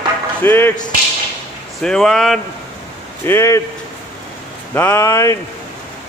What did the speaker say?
6, 7, 8, 9.